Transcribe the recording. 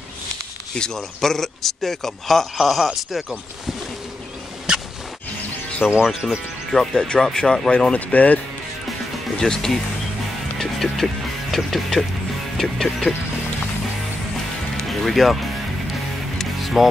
He's gonna brrr, stick 'em, hot, hot, hot, stick 'em. So Warren's gonna drop that drop shot right on its bed and just keep tick, tick, tick, tick, tick, tick, tick, tick, tick. Here we go. Small.